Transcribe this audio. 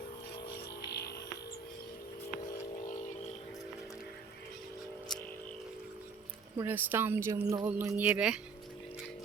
Burası da amcamın oğlunun yeri.